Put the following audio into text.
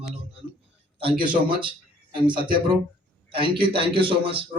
ఉన్నాను. Thank you so much. And Satya bro, thank you, thank you so much bro.